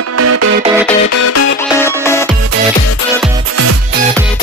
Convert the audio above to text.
(no speech)